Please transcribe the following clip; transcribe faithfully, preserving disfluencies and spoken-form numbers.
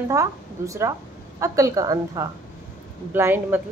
अंधा, दूसरा अक्ल का अंधा। ब्लाइंड मतलब।